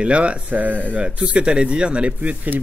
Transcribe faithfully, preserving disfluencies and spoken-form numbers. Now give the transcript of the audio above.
Et là, ça, voilà, tout ce que tu allais dire n'allait plus être crédible.